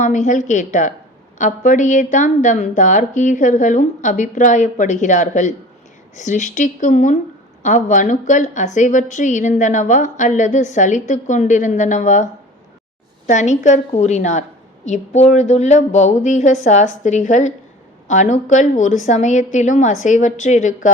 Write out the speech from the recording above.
சுவாமிகள் கேட்டார். அப்படியேதான் நம் தார்க்கீகர்களும் அபிப்பிராயப்படுகிறார்கள். சிருஷ்டிக்கு முன் அவ்வணுக்கள் அசைவற்று இருந்தனவா அல்லது சலித்துக் கொண்டிருந்தனவா? தனிக்கர் கூறினார். இப்பொழுதுள்ள பௌதிக சாஸ்திரிகள் அணுக்கள் ஒரு சமயத்திலும் அசைவற்று.